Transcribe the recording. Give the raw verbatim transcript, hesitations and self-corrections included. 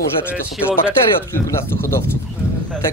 Rzeczy to są też bakterie od kilkunastu hodowców. Te